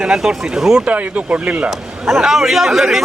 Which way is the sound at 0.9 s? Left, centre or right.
Right.